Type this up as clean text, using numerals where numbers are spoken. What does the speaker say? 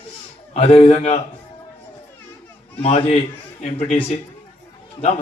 అదేవిధంగా మాజీ ఎంపీటీసీ.